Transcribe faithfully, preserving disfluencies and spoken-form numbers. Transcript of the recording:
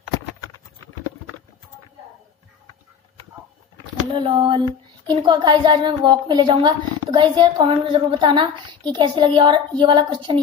Hello lol, इनको guys आज मैं वॉक में ले जाऊंगा। तो गाइस यार कमेंट में जरूर बताना कि कैसी लगी और ये वाला क्वेश्चन।